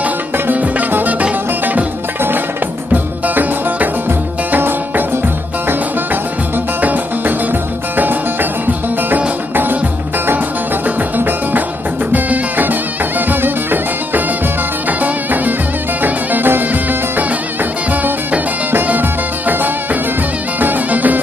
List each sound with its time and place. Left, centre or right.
0.5 s music: right
2.9 s music: right
6.8 s music: right
11.1 s music: right
18.9 s music: right